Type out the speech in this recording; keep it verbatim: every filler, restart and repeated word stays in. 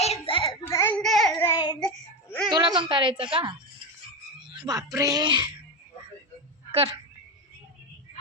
तुला पण करायचं का? बापरे, कर.